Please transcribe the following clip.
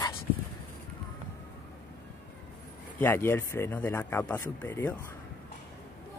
Y allí el freno de la capa superior.